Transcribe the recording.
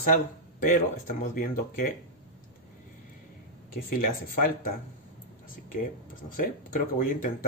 Pero estamos viendo que sí le hace falta. Así que, pues no sé, creo que voy a intentar.